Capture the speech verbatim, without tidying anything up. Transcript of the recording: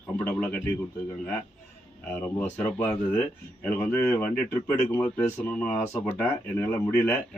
கம்ஃபர்டபுளாக கட்டி கொடுத்துருக்காங்க. அஹ் ரொம்ப சிறப்பாக இருந்தது. எனக்கு வந்து வண்டி ட்ரிப் எடுக்கும்போது பேசணும்னு ஆசைப்பட்டேன், என்னால் முடியல.